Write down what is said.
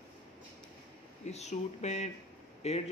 इस सूट में एयर।